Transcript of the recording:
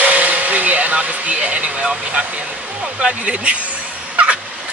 And then you bring it and I'll just eat it anyway. I'll be happy and oh, I'm glad you did.